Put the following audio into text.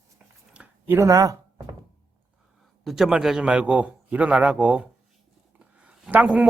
일어나. 늦잠만 자지 말고 일어나라고. 땅콩.